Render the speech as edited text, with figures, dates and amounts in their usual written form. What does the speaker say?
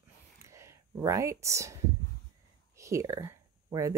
Right here where